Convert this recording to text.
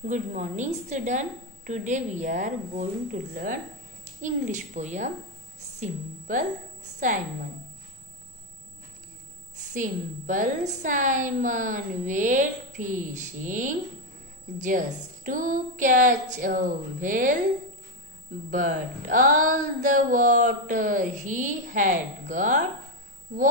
Good morning, student. Today we are going to learn English poem Simple Simon. Simple Simon went fishing just to catch a whale, but all the water he had got.